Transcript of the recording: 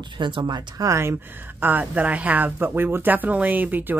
Depends on my time that I have, but we will definitely be doing.